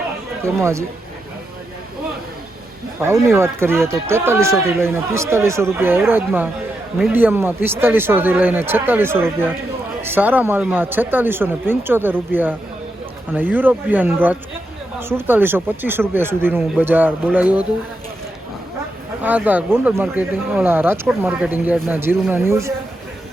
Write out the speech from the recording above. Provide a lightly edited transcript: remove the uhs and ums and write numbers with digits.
તેમજ ભાવની વાત કરીએ તો 4300થી લઈને 4500 રૂપિયા એવરેજમાં, મીડિયમમાં 4500થી લઈને 4600 રૂપિયા, સારા માલમાં 4675 રૂપિયા અને યુરોપિયન 4725 રૂપિયા સુધીનું બજાર બોલાયું હતું. આ હતા ગોંડલ માર્કેટિંગ, ઓલા રાજકોટ માર્કેટિંગ યાર્ડના જીરુના ન્યૂઝ.